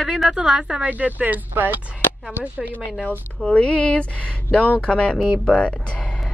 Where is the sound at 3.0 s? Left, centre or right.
Left.